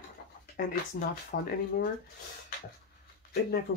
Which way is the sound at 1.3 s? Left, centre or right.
Left.